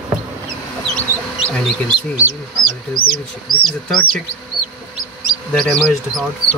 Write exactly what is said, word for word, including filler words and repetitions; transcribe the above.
And you can see a little baby chick. This is the third chick that emerged out from.